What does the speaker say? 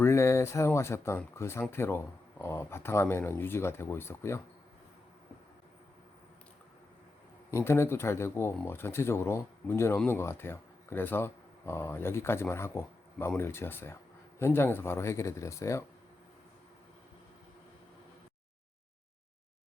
원래 사용하셨던 그 상태로 바탕화면은 유지가 되고 있었고요. 인터넷도 잘 되고 뭐 전체적으로 문제는 없는 것 같아요. 그래서 여기까지만 하고 마무리를 지었어요. 현장에서 바로 해결해 드렸어요.